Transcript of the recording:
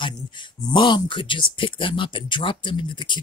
Mom could just pick them up and drop them into the kitchen.